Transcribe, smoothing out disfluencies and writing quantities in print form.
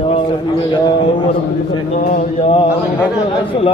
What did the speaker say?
يا عمر بن الخطاب، يا عمر.